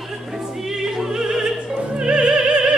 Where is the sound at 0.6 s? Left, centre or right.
Centre.